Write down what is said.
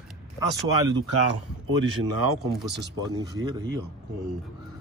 Assoalho do carro original, como vocês podem ver aí, ó, com